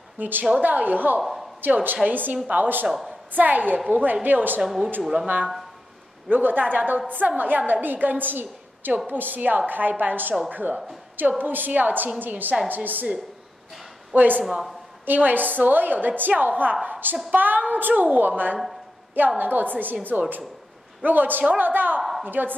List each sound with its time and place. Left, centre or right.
0.2 s a woman's voice: right
1.2 s a sound: centre
1.7 s a woman's voice: right
4.6 s speech: centre
5.2 s speech: right
6.2 s a woman's voice: right
14.1 s a woman's voice: right